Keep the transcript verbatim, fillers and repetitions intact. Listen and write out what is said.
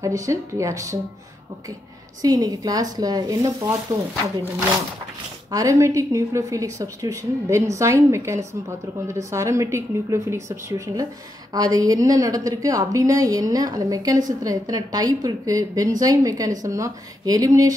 Addition reaction. Okay, see, இன்றைக்கி கிளாஸில் என்ன பார்த்தோம் அப்படின்னம்னா aromatic nucleophilic substitution benzyne mechanism பார்த்துருக்கோம். That is aromatic nucleophilic சப்ஸ்டியூஷனில் அது என்ன நடந்திருக்கு அப்படின்னா என்ன, அந்த மெக்கானிசத்தில் எத்தனை டைப் இருக்குது, பென்சைன் மெக்கானிசம்னா எலிமினேஷன்.